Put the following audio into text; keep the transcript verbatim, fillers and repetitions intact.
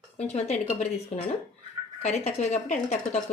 కొంచెం అంతా ఎండు కొబ్బరి తీసుకున్నాను. కర్రీ తక్కువే కాబట్టి అన్ని తక్కువ తక్కువ.